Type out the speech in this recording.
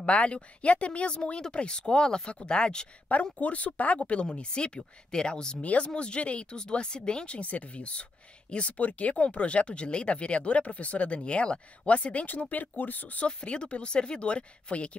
Trabalho e até mesmo indo para a escola, faculdade, para um curso pago pelo município, terá os mesmos direitos do acidente em serviço. Isso porque, com o projeto de lei da vereadora professora Daniela, o acidente no percurso sofrido pelo servidor foi equiparado.